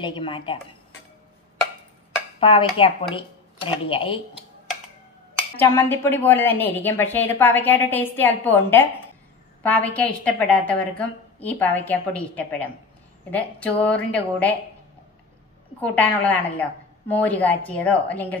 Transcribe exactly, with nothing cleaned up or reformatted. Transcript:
ലേക്ക് മാറ്റാം. പാവയ്ക്കാപ്പൊടി റെഡിയായി. ചമ്മന്തിപ്പൊടി പോലെ തന്നെ ഇരിക്കും, പക്ഷേ ഇത് പാവയ്ക്കയുടെ ടേസ്റ്റ് അല്പമുണ്ട്. പാവയ്ക്ക ഇഷ്ടപ്പെടാത്തവർക്കും ഈ പാവയ്ക്കാപ്പൊടി ഇഷ്ടപ്പെടും. ഇത് ചോറിന്റെ കൂടെ കൂട്ടാനുള്ളതാണല്ലോ, മോര് കാച്ചിയതോ അല്ലെങ്കിൽ.